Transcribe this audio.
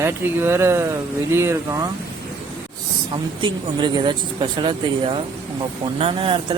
பேட்ரிக்கு வேற வெளியே இருக்கான். சம்திங் உங்களுக்கு ஏதாச்சும் ஸ்பெஷலாக தெரியுதா? உங்கள் பொண்ணான நேரத்தில்.